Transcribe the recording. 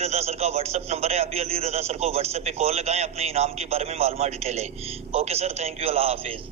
रजा sir का WhatsApp number है। अभी अली रजा सर को व्हाट्सएप पे कॉल लगाएं, अपने इनाम के बारे में मालूमात डिटेल है। Okay sir, thank you, अल्लाह हाफिज़।